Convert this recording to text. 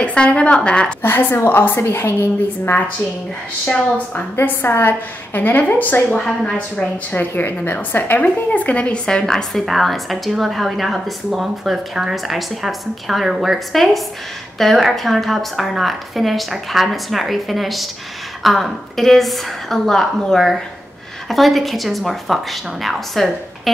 Excited about that. My husband will also be hanging these matching shelves on this side, and then eventually we'll have a nice range hood here in the middle. So everything is going to be so nicely balanced. I do love how we now have this long flow of counters. I actually have some counter workspace, though our countertops are not finished, our cabinets are not refinished. It is a lot more, I feel like the kitchen's more functional now. So.